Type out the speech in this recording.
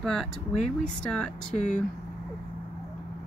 But where we start to